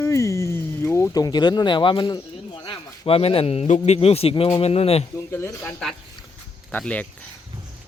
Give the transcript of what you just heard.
ยโอ้จงเจริญนู่นแน่ว่ามัน เรื่องหมอน้ำอ่ะ ว่ามันอันดุกดิกมิวสิกแม่นว่ามันนู่นแน่ จงเจริญการตัด ตัดเหล็ก